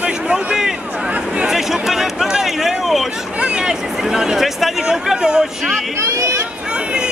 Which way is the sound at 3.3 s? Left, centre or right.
Right.